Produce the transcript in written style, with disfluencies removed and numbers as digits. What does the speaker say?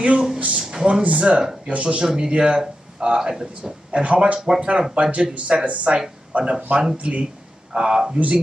You sponsor your social media advertisement, and how much, what kind of budget you set aside on a monthly using?